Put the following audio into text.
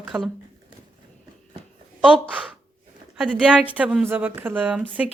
Bakalım. Ok. Hadi diğer kitabımıza bakalım.